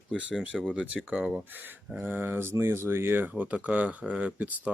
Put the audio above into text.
Підписуємося, буде цікаво. Знизу є отака підставка.